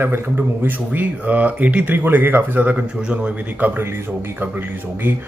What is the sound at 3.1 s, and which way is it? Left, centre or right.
Speech, centre.